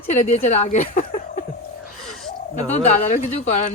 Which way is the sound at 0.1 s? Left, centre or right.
Centre.